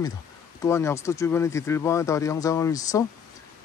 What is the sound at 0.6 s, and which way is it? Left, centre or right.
Speech, centre.